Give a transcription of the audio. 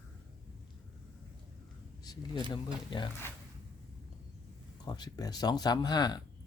Serial number ยาง ขอบ18 235